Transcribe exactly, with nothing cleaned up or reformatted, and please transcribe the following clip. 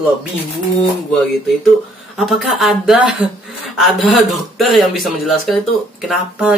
Loh, bingung gua gitu. Itu apakah ada ada dokter yang bisa menjelaskan itu kenapa?